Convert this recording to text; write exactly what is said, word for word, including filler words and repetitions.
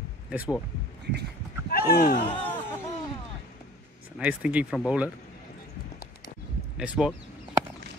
Next ball. Oh, nice thinking from bowler. Next ball.